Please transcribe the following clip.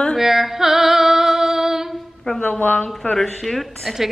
We're home from the long photo shoot. I took